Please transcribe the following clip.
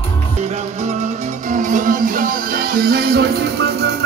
Đang vỡ tan. Tình anh rồi xin mang.